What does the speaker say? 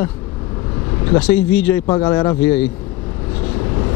Fica sem vídeo aí pra galera ver aí.